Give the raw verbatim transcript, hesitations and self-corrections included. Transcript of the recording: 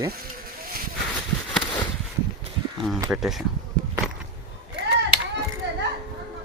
పెట్టేసి.